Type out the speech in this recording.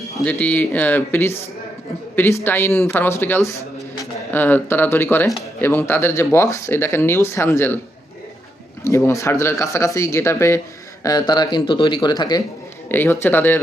যেটি প্রিস্টাইন ফার্মাসিউটিক্যালস তারা তৈরি করে। এবং তাদের যে বক্স, এই দেখেন নিউ স্যানজেল এবং সার্জেলের কাছাকাছি গেটআপে তারা কিন্তু তৈরি করে থাকে। এই হচ্ছে তাদের।